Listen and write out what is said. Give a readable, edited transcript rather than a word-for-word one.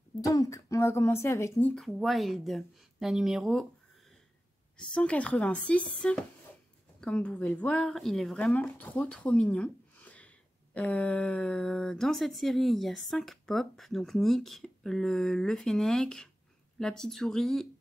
Donc, on va commencer avec Nick Wilde, la numéro 186. Comme vous pouvez le voir, il est vraiment trop trop mignon. Dans cette série, il y a 5 pop, donc Nick, le Fennec, la petite souris.